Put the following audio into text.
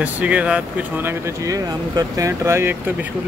लस्सी के साथ कुछ होना भी तो चाहिए। हम करते हैं ट्राई, एक तो बिस्कुट।